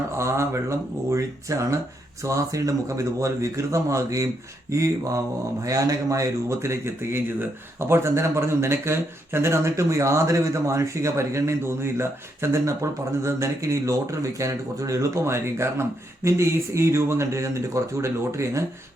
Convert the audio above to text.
ആ വെള്ളം ഒഴിച്ചാണ് സുഹാസിനിയുടെ മുഖം ഇതുപോലെ വികൃതമാകുകയും ഈ ഭയാനകമായ രൂപത്തിലേക്ക് എത്തുകയും ചെയ്തത്. അപ്പോൾ ചന്ദ്രൻ പറഞ്ഞു, നിനക്ക്, ചന്ദ്രൻ എന്നിട്ടും യാതൊരുവിധ മാനുഷിക പരിഗണനയും തോന്നിയില്ല. ചന്ദ്രൻ അപ്പോൾ പറഞ്ഞത്, നിനക്കിനി ലോട്ടറി വെക്കാനായിട്ട് കുറച്ചുകൂടി എളുപ്പമായിരിക്കും. കാരണം നിന്റെ ഈ രൂപം കണ്ടു കഴിഞ്ഞാൽ നിന്റെ കുറച്ചുകൂടെ ലോട്ടറി അങ്ങ്